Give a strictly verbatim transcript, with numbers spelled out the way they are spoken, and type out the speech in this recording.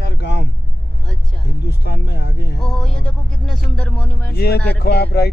गांव अच्छा हिंदुस्तान में आ गए हैं। ओहो, ये देखो कितने सुंदर मॉन्यूमेंट। ये देखो आप राइट।